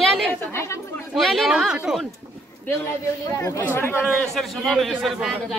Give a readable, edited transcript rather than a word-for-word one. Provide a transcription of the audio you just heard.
यहाँले न। बेहुला बेहुली। यसरी समाउनु, यसरी।